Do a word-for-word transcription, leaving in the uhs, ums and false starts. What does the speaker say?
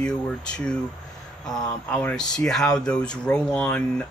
Or two. Um, I wanna see how those roll-on